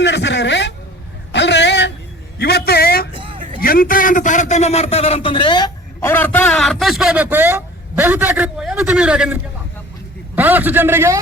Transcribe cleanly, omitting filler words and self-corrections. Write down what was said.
ನಡೆಸ್ತಾರೆ ಅಲ್ರಿ. ಇವತ್ತು ಎಂತ ಒಂದು ತಾರತಮ್ಯ ಮಾಡ್ತಾ ಇದಾರೆ ಅಂತಂದ್ರೆ ಅವ್ರ ಅರ್ಥೈಸ್ಕೋಬೇಕು. ಬಹುತೇಕ ವಯೋಮಿತಿ ಮೀರಿ ನಿಮ್ಗೆಲ್ಲ ಬಹಳಷ್ಟು ಜನರಿಗೆ.